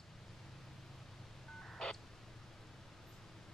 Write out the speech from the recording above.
(no speech)